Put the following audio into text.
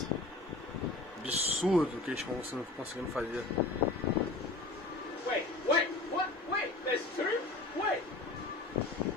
Absurdo o que eles estão conseguindo fazer. Wait, wait, what? Wait, there's two? Wait.